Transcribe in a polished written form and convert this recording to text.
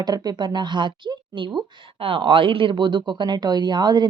Butter ಪೇಪರ್ನ ಹಾಕಿ ನೀವು oil ಇರ್ಬೋದು, ಕೊಕೊನಟ್ ಆಯಿಲ್ ಯಾವುದರಿಂದ.